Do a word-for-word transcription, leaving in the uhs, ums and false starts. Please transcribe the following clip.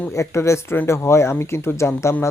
একটা রেস্টুরেন্টে হয় আমি কিন্তু জানতাম না।